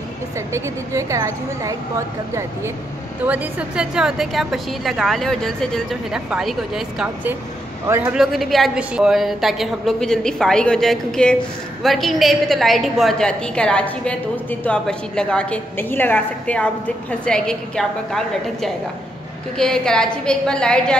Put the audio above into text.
क्योंकि संडे के दिन जो है कराची में लाइट बहुत कम जाती है, तो वह दिन सबसे अच्छा होता है कि आप मशीन लगा लें और जल्द से जल्द जो है ना फ़ारिग हो जाए इस काम से। और हम लोगों ने भी आज मशीन, और ताकि हम लोग भी जल्दी फ़ारिग हो जाए, क्योंकि वर्किंग डे पे तो लाइट ही बहुत जाती है कराची में, तो उस दिन तो आप मशीन लगा के नहीं लगा सकते, आप उस दिन फंस जाएंगे क्योंकि आपका काम लटक जाएगा। क्योंकि कराची में एक बार लाइट।